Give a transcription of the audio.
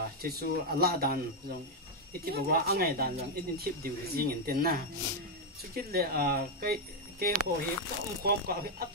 Chuchu alah dan jong, iti bou a angai dan jong, itin thip diu hi jing in tin na. Chukit le, keiho hi ka umkhom kah hi